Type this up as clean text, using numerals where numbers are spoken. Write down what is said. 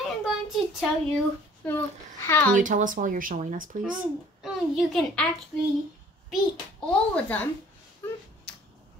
I'm going to tell you how. Can you tell us while you're showing us, please? You can actually beat all of them.